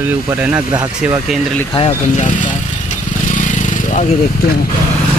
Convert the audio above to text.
ऊपर है ना ग्राहक सेवा केंद्र लिखा है पंजाब का। तो आगे देखते हैं।